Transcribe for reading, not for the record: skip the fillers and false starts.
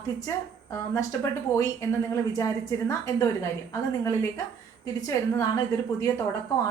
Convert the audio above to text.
നഷ്ടപ്പെട്ടു പോയി എന്ന് നിങ്ങൾ വിചാരിച്ചിരുന്ന എന്തോ ഒരു കാര്യം, അത് നിങ്ങളിലേക്ക് തിരിച്ചു വരുന്നതാണ്. ഇതൊരു പുതിയ തുടക്കമാണ്.